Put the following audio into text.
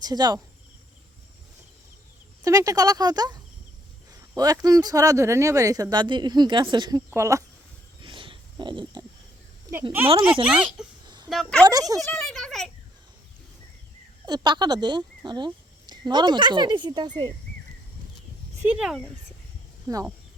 যাও, তুমি একটা কলা খাও তো। ও একদম ছড়া ধরে নিয়ে বেরিয়েছে দাদি গাছের কলা। নরম হয়েছে না? ওরে পাকাটা দে। আরে নরম হইতো। নাও।